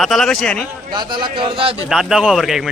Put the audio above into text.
दाताला कशी आहे आणि? दाताला करदा. दात दाखवा बरं का एक.